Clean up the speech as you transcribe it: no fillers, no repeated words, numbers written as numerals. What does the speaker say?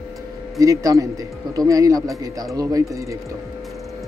Directamente, lo tomé ahí en la plaqueta, los 220 directo.